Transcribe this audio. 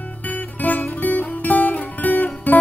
(no speech)